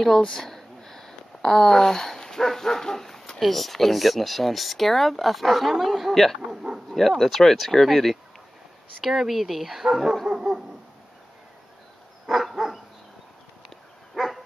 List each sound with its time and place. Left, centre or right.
0.0 s a sound: centre
3.3 s speech: centre
6.9 s speech: centre
9.3 s speech: centre
10.2 s dog: right
12.3 s dog: centre
14.2 s dog: centre